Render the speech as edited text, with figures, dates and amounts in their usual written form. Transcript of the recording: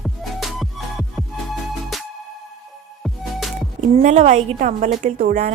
ഇന്നലെ വൈകിട്ട് അമ്പലത്തിൽ തൊഴാൻ.